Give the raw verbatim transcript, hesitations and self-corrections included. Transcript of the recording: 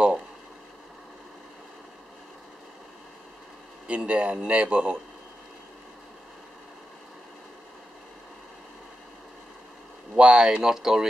In their neighborhood. Why North Korea?